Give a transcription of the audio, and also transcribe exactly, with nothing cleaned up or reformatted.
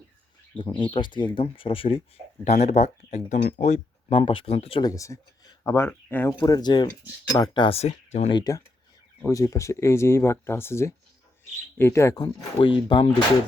দেখুন এই পাশ থেকে একদম সরাসরি ডানের বাঁক একদম ওই বাম পাশ পর্যন্ত চলে গেছে। আবার উপরের যে বাঘটা আছে, যেমন এইটা, ওই যে পাশে এই যে এই বাঘটা আছে যে, এইটা এখন ওই বাম দিকের।